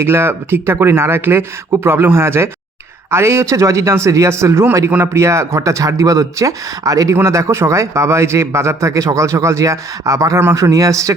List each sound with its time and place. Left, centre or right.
0.0 s speech: right
7.3 s speech: right